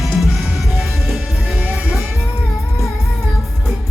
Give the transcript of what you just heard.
เรียกมาแล้ว